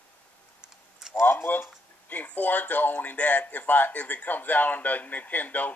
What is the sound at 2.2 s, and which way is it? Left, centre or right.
Speech, left.